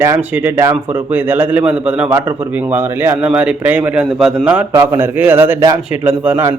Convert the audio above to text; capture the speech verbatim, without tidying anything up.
Dam sheet, dam proof, இது எல்லாத்துலேயுமே வந்து பார்த்தீங்கன்னா வாட்டர் ப்ரூஃபிங் வாங்குறோம் இல்லையா, அந்த மாதிரி பிரைமரி வந்து பார்த்தீங்கன்னா டோக்கன் இருக்குது. அதாவது டேம் ஷீட்டில் வந்து பார்த்தீங்கன்னா.